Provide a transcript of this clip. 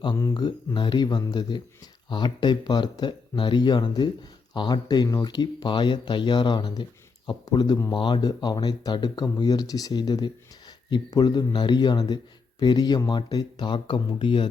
அங்கு நரி வந்தது. ஆட்டை பார்த்த நரியானது ஆட்டை நோக்கி பாய தயாரானது. அப்பொழுது மாடு அவனை தடுக்க முயற்சி செய்தது. இப்பொழுது நரியானது பெரிய மாட்டை தாக்க முடியாது.